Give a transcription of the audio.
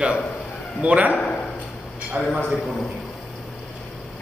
Moral, además de económico.